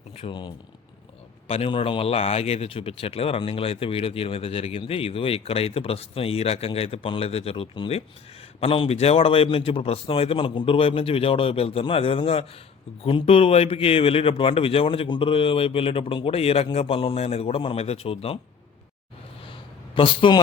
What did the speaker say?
కొంచెం పని ఉండడం వల్ల ఆగి అయితే చూపించట్లేదు. రన్నింగ్లో అయితే వీడియో తీయడం అయితే జరిగింది. ఇదిగో ఇక్కడైతే ప్రస్తుతం ఈ రకంగా అయితే పనులు అయితే జరుగుతుంది. మనం విజయవాడ వైపు నుంచి ఇప్పుడు ప్రస్తుతం అయితే మనం గుంటూరు వైపు నుంచి విజయవాడ వైపు వెళ్తున్నాం. అదేవిధంగా గుంటూరు వైపుకి వెళ్ళేటప్పుడు, అంటే విజయవాడ నుంచి గుంటూరు వైపు వెళ్ళేటప్పుడు కూడా ఏ రకంగా పనులు ఉన్నాయనేది కూడా మనం అయితే చూద్దాం. ప్రస్తుతం.